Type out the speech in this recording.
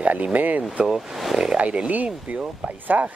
Alimento, aire limpio, paisaje.